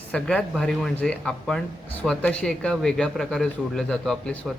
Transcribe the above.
सगळ्यात भारी म्हणजे आपण स्वतःशी एका वेगळ्या प्रकारे जोडलं जातो. आपले स्वतः.